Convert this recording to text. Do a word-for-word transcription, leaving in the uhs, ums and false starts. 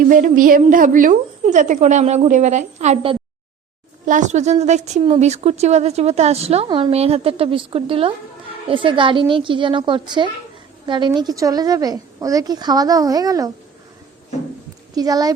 BMW, যাতে করে আমরা ঘুরে বেড়াই আড্ডা। লাস্ট পর্যন্ত দেখছি বিস্কুট চিবাতে চিবাতে আসলো, আমার মেয়ের হাতে একটা বিস্কুট দিল, এসে গাড়ি নিয়ে কি যেন করছে। গাড়ি নিয়ে কি চলে যাবে? ওদের কি খাওয়া দাওয়া হয়ে গেল? কি জ্বালায়।